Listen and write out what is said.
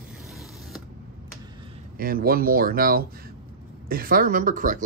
And one more. Now, if I remember correctly,